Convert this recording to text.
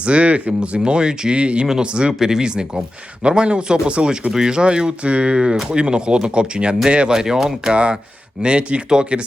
Зі мною чи іменно з перевізником. Нормально все, посилочку доїжджають, іменно холоднокопчення, не варіонка, не тіктокер.